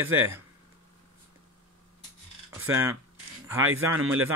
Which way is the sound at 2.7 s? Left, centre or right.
Centre.